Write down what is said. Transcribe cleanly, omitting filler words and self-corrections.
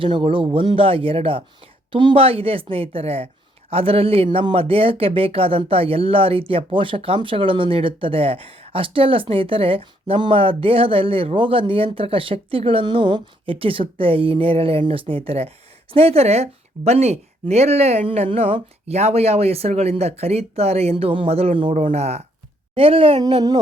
ಪ್ರಯೋಜನಗಳು ಒಂದ ಎರಡ ತುಂಬ ಇದೆ ಸ್ನೇಹಿತರೆ. ಅದರಲ್ಲಿ ನಮ್ಮ ದೇಹಕ್ಕೆ ಬೇಕಾದಂಥ ಎಲ್ಲ ರೀತಿಯ ಪೋಷಕಾಂಶಗಳನ್ನು ನೀಡುತ್ತದೆ. ಅಷ್ಟೇ ಅಲ್ಲ ಸ್ನೇಹಿತರೆ, ನಮ್ಮ ದೇಹದಲ್ಲಿ ರೋಗ ನಿಯಂತ್ರಕ ಶಕ್ತಿಗಳನ್ನು ಹೆಚ್ಚಿಸುತ್ತೆ ಈ ನೇರಳೆ ಹಣ್ಣು ಸ್ನೇಹಿತರೆ. ಸ್ನೇಹಿತರೆ, ಬನ್ನಿ ನೇರಳೆ ಹಣ್ಣನ್ನು ಯಾವ ಯಾವ ಹೆಸರುಗಳಿಂದ ಕರೆಯುತ್ತಾರೆ ಎಂದು ಮೊದಲು ನೋಡೋಣ. ನೇರಳೆ ಹಣ್ಣನ್ನು.